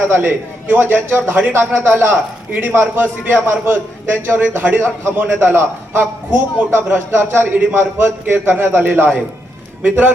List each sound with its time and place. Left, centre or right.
0.1 s a man's voice: right